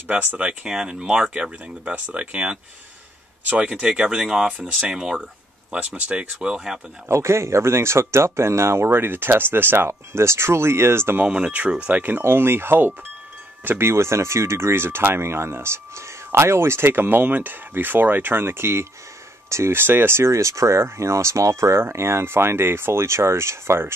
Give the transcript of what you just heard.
Best that I can and mark everything the best that I can so I can take everything off in the same order. Less mistakes will happen that way. Okay, everything's hooked up and we're ready to test this out. This truly is the moment of truth. I can only hope to be within a few degrees of timing on this. I always take a moment before I turn the key to say a serious prayer, a small prayer, and find a fully charged fire